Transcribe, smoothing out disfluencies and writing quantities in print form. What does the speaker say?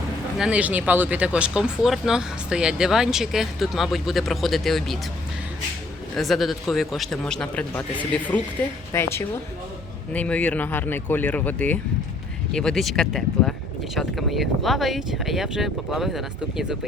На нижній палубі також комфортно, стоять диванчики. Тут, мабуть, буде проходити обід. За додаткові кошти можна придбати собі фрукти, печиво. Неймовірно гарний колір води. І водичка тепла. Дівчатка мої плавають, а я вже поплаваю на наступній зупинці.